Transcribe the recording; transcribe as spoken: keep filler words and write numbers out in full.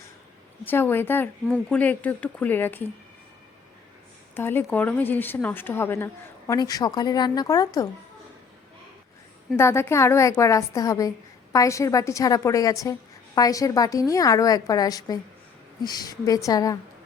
যা ওয়েদার, মুখগুলো একটু একটু খুলে রাখি, তাহলে গরমে জিনিসটা নষ্ট হবে না। অনেক সকালে রান্না করা তো। দাদাকে আরও একবার আসতে হবে, পায়েসের বাটি ছাড়া পড়ে গেছে, পায়েসের বাটি নিয়ে আরও একবার আসবে। ইস বেচারা।